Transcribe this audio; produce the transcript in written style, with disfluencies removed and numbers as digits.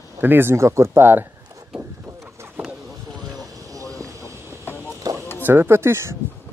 De nézzünk akkor pár cölöpöt is.